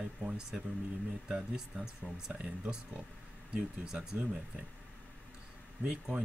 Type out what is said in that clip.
5.7 mm distance from the endoscope due to the zoom effect. We coined